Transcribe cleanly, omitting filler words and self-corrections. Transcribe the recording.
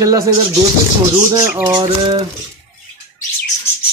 अल्लाह से इधर दो चिक्स मौजूद हैं और।